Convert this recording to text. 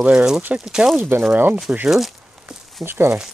There, it looks like the cows have been around for sure. It's kind of